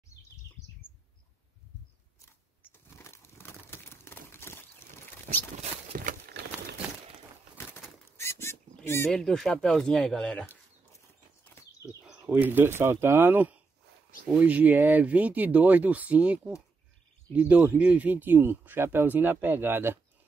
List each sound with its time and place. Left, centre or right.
2.2 s crumpling: left
8.2 s a sound: left
8.8 s speech: left
9.1 s speech: centre
12.3 s speech: right